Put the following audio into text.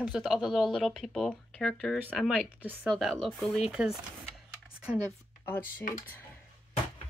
Comes with all the little people characters. I might just sell that locally because it's kind of odd shaped.